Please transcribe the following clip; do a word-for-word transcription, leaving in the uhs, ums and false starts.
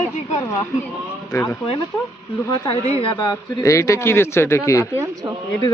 কি করবা? তাই তো। কয় না তো লোহা চারিদিকে গাদা চুরি। এইটা কি দিচ্ছ? এটা কি? এটা?